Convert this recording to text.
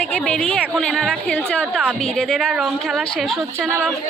থেকে বেরিয়ে এখন এনারা খেলছে হয়তো আবির, এদের আর রং খেলা শেষ হচ্ছে না। বা।